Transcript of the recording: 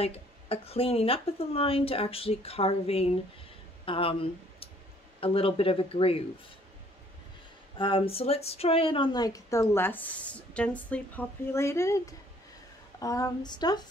Like a cleaning up of the line to actually carving a little bit of a groove. So let's try it on like the less densely populated stuff.